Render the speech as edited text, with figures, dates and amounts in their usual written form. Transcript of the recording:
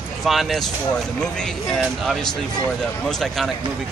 Fondness for the movie and obviously for the most iconic movie.